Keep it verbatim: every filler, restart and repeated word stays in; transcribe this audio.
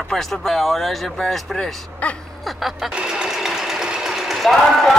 Puesto ahora es Express.